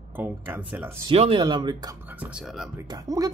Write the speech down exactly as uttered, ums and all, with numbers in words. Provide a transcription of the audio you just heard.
Con cancelación inalámbrica. Cancelación inalámbrica. ¿Cómo que?